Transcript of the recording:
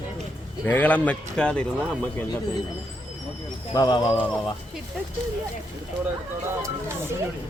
ബഹളം വെക്കാതിരുന്നാൽ നമുക്ക് എല്ലാത്തിനും വാ വാ വാ വാ വാ വാ.